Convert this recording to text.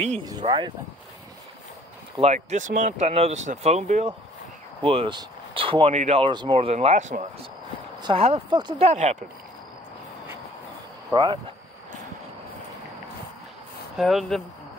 Fees, right? Like this month, I noticed the phone bill was $20 more than last month. So how the fuck did that happen? Right? How the